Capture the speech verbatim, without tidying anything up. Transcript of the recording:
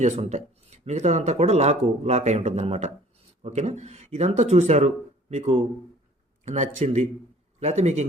చేసి ఉంటాయి. మిగతాదంతా కూడా లాకు లాక్ అయి ఉంటుంది అనమాట. ఓకేనా? ఇదంతా చూశారు, మీకు నచ్చింది, లేకపోతే మీకు.